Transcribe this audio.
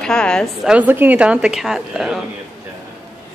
Past. I was looking down at the cat though. Yeah, you're looking at the cat.